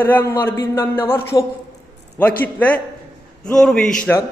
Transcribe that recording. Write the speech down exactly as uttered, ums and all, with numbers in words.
RAM var, bilmem ne var. Çok vakit ve zor bir işlem.